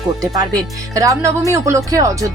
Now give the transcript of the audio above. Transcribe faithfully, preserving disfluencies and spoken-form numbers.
করতে পারবেন। রামনবমী উপলক্ষে অযোধ্যা।